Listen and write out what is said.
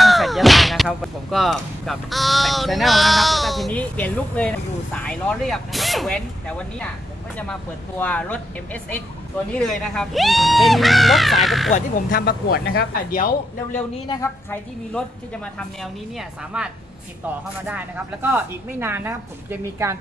แฟดยะลานะครับผมก็กับแฟด Channel นะครับแล้วก็ทีนี้เปลี่ยนลุคเลยอยู่สายล้อเรียบนะครับเว้นแต่วันนี้ผมก็จะมาเปิดตัวรถ MSX ตัวนี้เลยนะครับ เป็นรถสายประกวดที่ผมทำประกวดนะครับเดี๋ยวเร็วๆนี้นะครับ ใครที่มีรถที่จะมาทำแนวนี้เนี่ยสามารถติดต่อเข้ามาได้นะครับ แล้วก็อีกไม่นานนะครับผมจะมีการ